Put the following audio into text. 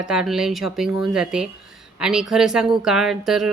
Online shopping होऊन जाते. आणि खरं सांगू का तर.